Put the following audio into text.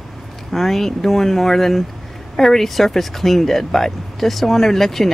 I ain't doing more than I already surface cleaned it, but just want to let you know.